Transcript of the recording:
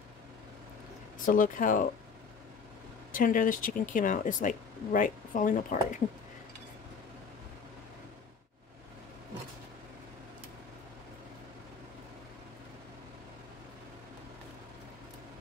So look how tender this chicken came out. It's like right falling apart.